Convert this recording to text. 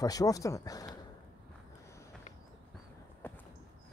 Fish off to it.